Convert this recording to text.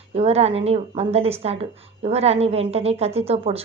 యువరాణిని మందలిస్తాడు. యువరాణి వెంటనే కత్తితో పొడుచు.